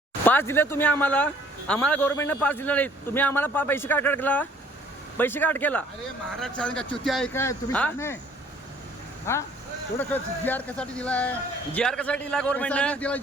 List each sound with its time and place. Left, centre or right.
0.3 s a man's voice: centre
9.3 s a man's voice: centre